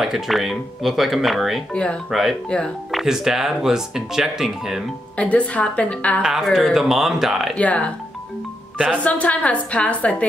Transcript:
Like a dream, looked like a memory. Yeah. Right? Yeah. His dad was injecting him. And this happened after the mom died. Yeah. So some time has passed, I think.